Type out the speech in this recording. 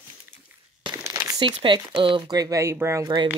6 pack of Great Value brown gravy.